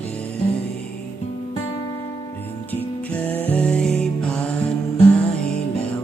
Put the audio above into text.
เลย เรื่องที่เคยผ่านมาให้แล้ว